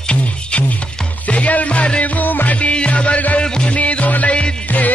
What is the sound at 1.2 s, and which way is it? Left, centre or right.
Music, left.